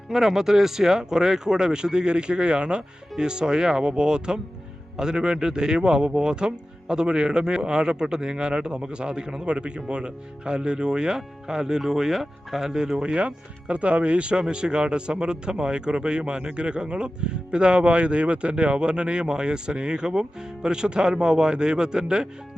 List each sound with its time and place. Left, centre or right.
0.1 s speech: centre
13.0 s speech: right